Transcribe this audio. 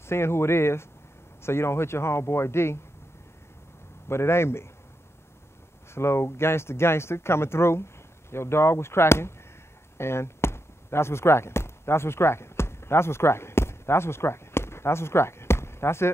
Seeing who it is so you don't hit your homeboy D, but it ain't me. It's a little gangster gangster coming through. Your dog was cracking, and that's what's cracking. That's what's cracking. That's what's cracking. That's what's cracking. That's what's cracking. That's it.